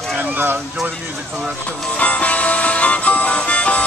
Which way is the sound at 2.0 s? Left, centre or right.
Left.